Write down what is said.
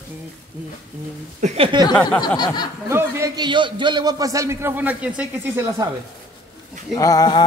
No, fíjate que yo le voy a pasar el micrófono a quien sé que sí se la sabe.